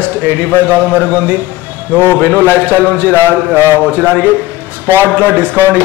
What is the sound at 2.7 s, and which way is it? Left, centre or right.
A man's voice, right.